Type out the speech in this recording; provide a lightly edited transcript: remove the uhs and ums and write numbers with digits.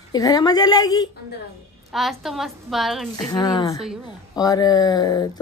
ये घर मजा लेगी। आज तो मस्त 12 घंटे की नींद सोई मैं। और।